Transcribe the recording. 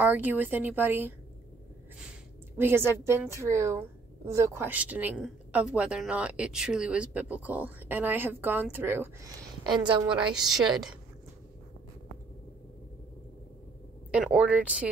argue with anybody because I've been through the questioning of whether or not it truly was biblical, and I have gone through and done what I should in order to.